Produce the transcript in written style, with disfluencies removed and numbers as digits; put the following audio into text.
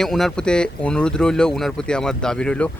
ওনার প্রতি অনুরোধ রইল, ওনার প্রতি আমার দাবি রইল।